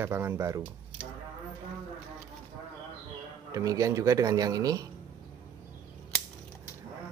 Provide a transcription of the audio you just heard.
Cabangan baru. Demikian juga dengan yang ini.